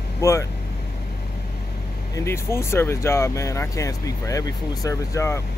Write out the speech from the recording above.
But in these food service jobs, man, I can't speak for every food service job.